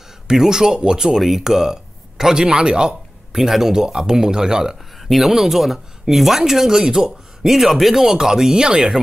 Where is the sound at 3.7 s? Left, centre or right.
Right.